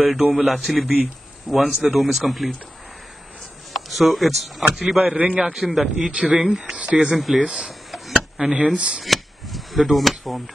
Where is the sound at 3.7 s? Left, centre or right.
Centre.